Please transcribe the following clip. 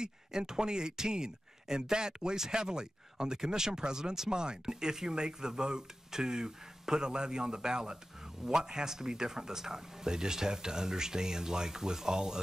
In 2018, and that weighs heavily on the commission president's mind. If you make the vote to put a levy on the ballot, what has to be different this time? They just have to understand, like with all